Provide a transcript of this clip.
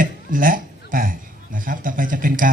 และ 8 นะครับ ต่อไปจะเป็นการ